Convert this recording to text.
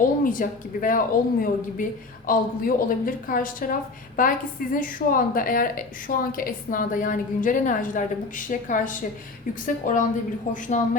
Olmayacak gibi veya olmuyor gibi algılıyor olabilir karşı taraf. Belki sizin şu anda, eğer şu anki esnada, yani güncel enerjilerde bu kişiye karşı yüksek oranda bir hoşlanma